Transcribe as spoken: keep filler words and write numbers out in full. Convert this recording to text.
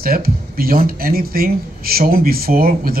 Step beyond anything shown before with.